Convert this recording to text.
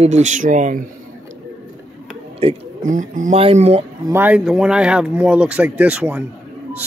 Strong. The one I have more looks like this one.